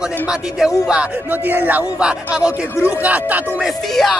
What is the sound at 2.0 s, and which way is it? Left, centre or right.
Speech, centre.